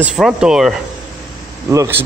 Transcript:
This front door looks